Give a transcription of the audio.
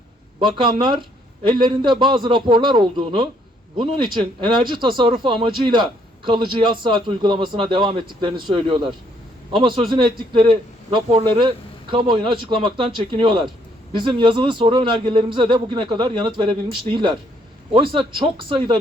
Bakanlar ellerinde bazı raporlar olduğunu, bunun için enerji tasarrufu amacıyla kalıcı yaz saati uygulamasına devam ettiklerini söylüyorlar. Ama sözünü ettikleri raporları kamuoyuna açıklamaktan çekiniyorlar. Bizim yazılı soru önergelerimize de bugüne kadar yanıt verebilmiş değiller. Oysa çok sayıda